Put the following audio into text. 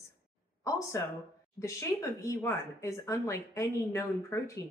Also, the shape of E1 is unlike any known protein.